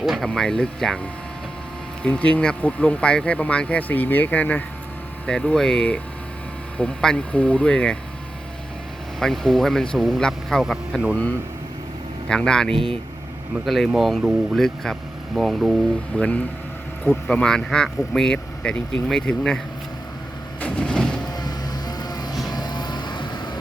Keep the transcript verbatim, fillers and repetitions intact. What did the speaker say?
โอ้ทำไมลึกจัง จริงๆนะขุดลงไปแค่ประมาณแค่สี่เมตรแค่นั้นนะ แต่ด้วย ผมปั้นคูด้วยไง ปั้นคูให้มันสูงรับเข้ากับถนน ทางด้านนี้ มันก็เลยมองดูลึกครับ มองดูเหมือนขุดประมาณ ห้าหก เมตร แต่จริงๆไม่ถึงนะ